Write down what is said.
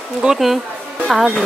Guten. Hallo.